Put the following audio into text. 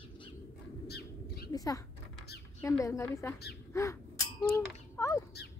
Bisa. Gembel nggak bisa. Oh.